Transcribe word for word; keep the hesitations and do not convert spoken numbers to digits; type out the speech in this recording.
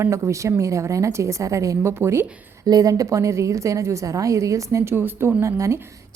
ఒక విషయం, మీరు ఎవరైనా చేశారా రెయిన్బో పూరి? లేదంటే పోనీ రీల్స్ అయినా చూసారా? ఈ రీల్స్ నేను చూస్తూ ఉన్నాను కానీ.